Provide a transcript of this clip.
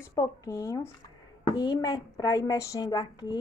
Pouquinhos e para ir mexendo aqui.